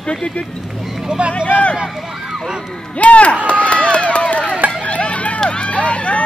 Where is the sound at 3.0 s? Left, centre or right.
Left.